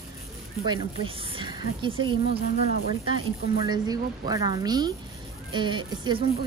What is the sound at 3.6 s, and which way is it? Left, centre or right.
Speech, centre.